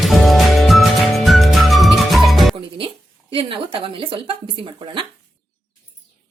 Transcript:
Cut ಮಾಡ್ಕೊಂಡಿದ್ದೀನಿ. ಇದನ್ನ ನಾವು ತವಾ ಮೇಲೆ ಸ್ವಲ್ಪ ಬಿಸಿ ಮಾಡ್ಕೊಳ್ಳೋಣ.